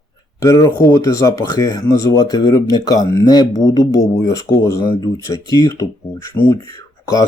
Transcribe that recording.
Перераховувати запахи, називати виробника не буду, бо обов'язково знайдуться ті, хто почнуть вказувати.